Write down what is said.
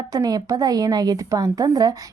10ನೆಯ ಪದ ಏನಾಗೈತಿಪ್ಪ ಅಂತಂದ್ರೆ.